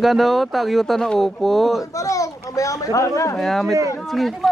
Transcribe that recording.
Gano, tagyo ta na upo. Mayamay. Sige.